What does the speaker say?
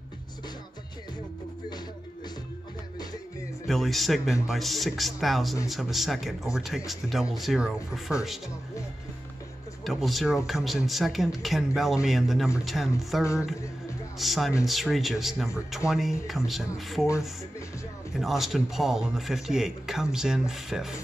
Billy Sigmund by 6 thousandths of a second overtakes the 00 for first. 00 comes in second, Ken Bellamy in the number 10 third, Simon Sreejas, number 20, comes in fourth, and Austin Paul in the 58 comes in fifth.